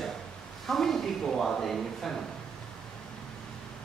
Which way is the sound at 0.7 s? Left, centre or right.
Centre.